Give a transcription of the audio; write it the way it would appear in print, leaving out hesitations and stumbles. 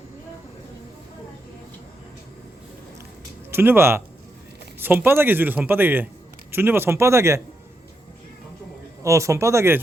준엽아, 손바닥에 주래, 손바닥에. 준엽아, 손바닥에. 손바닥에.